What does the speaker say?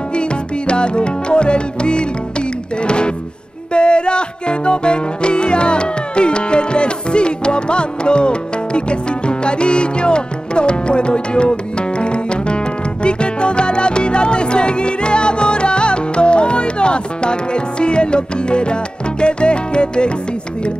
inspirado por el vil interés. Verás que no mentía y que te sigo amando y que sin tu cariño no puedo yo vivir y que toda la vida te seguiré adorando hasta que el cielo quiera que deje de existir.